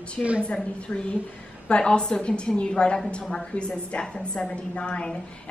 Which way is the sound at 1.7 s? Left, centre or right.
Centre.